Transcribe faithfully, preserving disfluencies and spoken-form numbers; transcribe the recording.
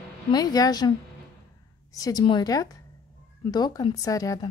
Мы вяжем седьмой ряд до конца ряда.